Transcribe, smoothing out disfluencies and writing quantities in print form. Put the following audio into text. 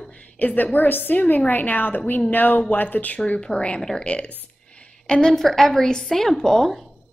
is that we're assuming right now that we know what the true parameter is. And then for every sample,